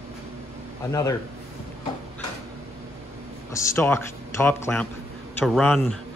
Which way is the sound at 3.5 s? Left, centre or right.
Centre.